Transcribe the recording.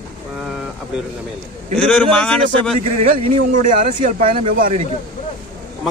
அப்படி ஒரு நிலைமையில் எதிர்வரும் மாகாண சபை இருக்கிறீர்கள். இனி உங்களுடைய அரசியல் பயணம் எவ்வாறு இருக்கும்?